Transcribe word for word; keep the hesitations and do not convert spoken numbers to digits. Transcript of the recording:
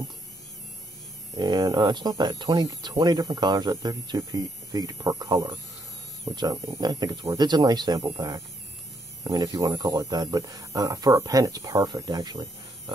And uh, it's not bad. twenty, twenty different colors at thirty-two feet, feet per color, which I, I think it's worth it. It's a nice sample pack. I mean, if you want to call it that. But uh, for a pen, it's perfect, actually.